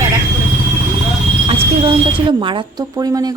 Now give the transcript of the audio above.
আজকের গরমটা ছিল মারাত্মক পরিমাণে।